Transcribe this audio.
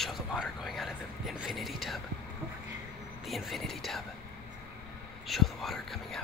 Show the water going out of the infinity tub. The infinity tub. Show the water coming out.